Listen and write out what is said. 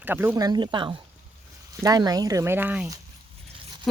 กับลูกนั้นหรือเปล่า ได้ไหมหรือไม่ได้